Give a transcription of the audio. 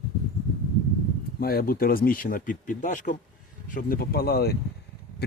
Має бути розміщена під піддашком, щоб не попадали.